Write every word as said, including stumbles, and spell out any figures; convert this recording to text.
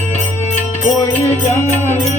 કોઈ જાણે.